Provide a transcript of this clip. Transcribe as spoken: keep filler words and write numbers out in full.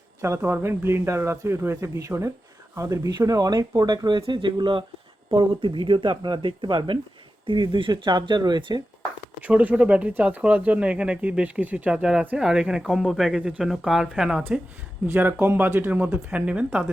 চালাতে পারবেন। ব্লেন্ডার আছে রয়েছে ভিশনের। আমাদের ভিশনের অনেক প্রোডাক্ট রয়েছে, যেগুলো পরবর্তী ভিডিওতে আপনারা দেখতে পারবেন। তিরিশ দুইশো চার্জার রয়েছে। ছোট ছোট ব্যাটারি চার্জ করার জন্য এখানে কি বেশ কিছু চার্জার আছে। আর এখানে কম্বো প্যাকেজের জন্য কার ফ্যান আছে, যারা কম বাজেটের মধ্যে ফ্যান নেবেন তাদের।